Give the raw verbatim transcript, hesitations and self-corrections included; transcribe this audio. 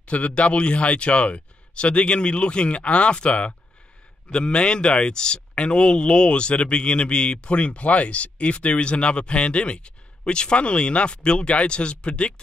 To the W H O. So they're gonna be looking after the mandates and all laws that are going to be put in place if there is another pandemic, which, funnily enough, Bill Gates has predicted.